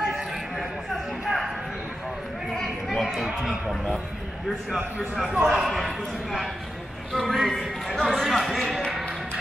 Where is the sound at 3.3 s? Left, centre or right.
Centre.